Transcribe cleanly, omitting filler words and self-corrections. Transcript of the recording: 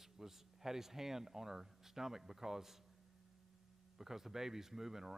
had his hand on her stomach because the baby's moving around.